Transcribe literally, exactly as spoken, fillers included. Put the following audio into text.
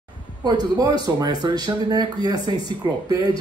Oi, tudo bom? Eu sou o maestro Alexandre Innecco e essa é a Enciclopédia.